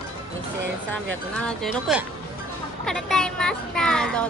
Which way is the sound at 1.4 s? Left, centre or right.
Centre.